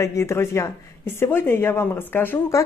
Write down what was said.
Дорогие друзья! И сегодня я вам расскажу, как